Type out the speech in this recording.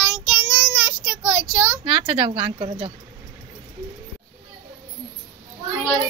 কেন নষ্ট করছো? আচ্ছা যাও, গান করো যাও।